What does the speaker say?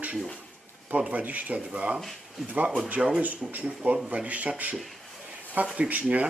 Uczniów po 22 i dwa oddziały z uczniów po 23. Faktycznie.